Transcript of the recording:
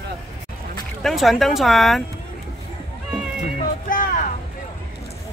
登船，登船。